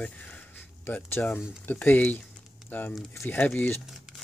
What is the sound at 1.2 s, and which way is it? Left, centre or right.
Speech, left.